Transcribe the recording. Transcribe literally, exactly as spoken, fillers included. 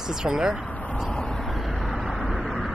From there.